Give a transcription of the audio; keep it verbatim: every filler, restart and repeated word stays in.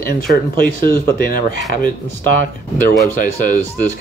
In certain places, but they never have it in stock. Their website says this